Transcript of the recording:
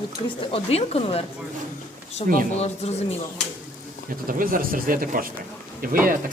Відкрити один конверт, щоб вам Ні, ну. було зрозуміло. Ні, тобто ви зараз роздаєте кошти. І ви, я так.